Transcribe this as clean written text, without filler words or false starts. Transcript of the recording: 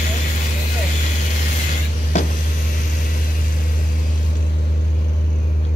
(no speech)